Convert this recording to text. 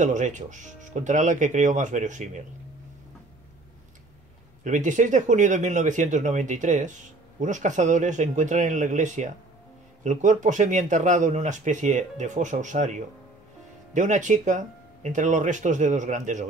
De los hechos, os contará la que creo más verosímil. El 26 de junio de 1993, unos cazadores encuentran en la iglesia el cuerpo semienterrado en una especie de fosa osario de una chica entre los restos de dos grandes.